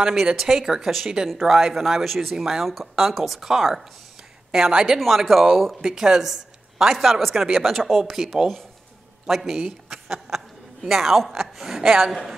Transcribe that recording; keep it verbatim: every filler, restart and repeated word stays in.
Wanted me to take her 'cause she didn't drive and I was using my uncle, uncle's car. And I didn't want to go because I thought it was gonna be a bunch of old people like me now. And